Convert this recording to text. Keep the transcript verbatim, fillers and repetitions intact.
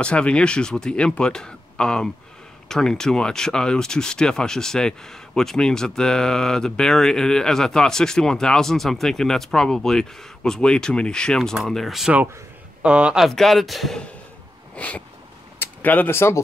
Was having issues with the input um, turning too much. Uh, it was too stiff, I should say, which means that the, the bearing, as I thought, sixty-one thousandths, I'm thinking that's probably was way too many shims on there. So uh, I've got it, got it assembled.